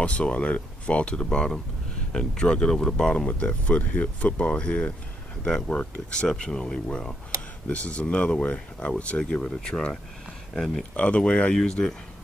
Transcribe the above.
Also, I let it fall to the bottom and drug it over the bottom with that football head. That worked exceptionally well. This is another way I would say give it a try. And the other way I used it